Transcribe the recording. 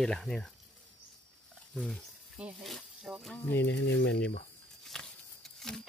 นี่ล่ะ นี่ล่ะ นี่ให้ดอกนึง นี่ นี่ นี่แม่นอยู่บ่